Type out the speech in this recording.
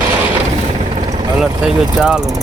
હાલત થઈ ગયું ચાલુ.